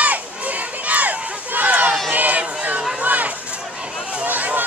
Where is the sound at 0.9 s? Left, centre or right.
Right.